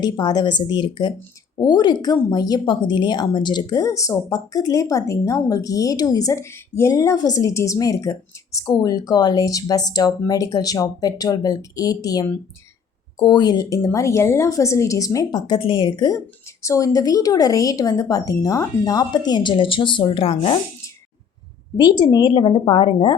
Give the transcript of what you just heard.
பாத வசதி இருக்குது. ஊருக்கு மையப்பகுதியிலே அமைஞ்சிருக்கு. ஸோ பக்கத்துலேயே பார்த்தீங்கன்னா உங்களுக்கு A to Z எல்லா ஃபெசிலிட்டிஸுமே இருக்குது. School, college, bus stop, medical shop, petrol bunk, ATM, கோயில், இந்த மாதிரி எல்லா ஃபெசிலிட்டிஸுமே பக்கத்துலேயே இருக்குது. ஸோ இந்த வீட்டோட ரேட் வந்து பார்த்திங்கன்னா 45 லட்சம் சொல்கிறாங்க. வீட்டு நேரில் வந்து பாருங்கள்.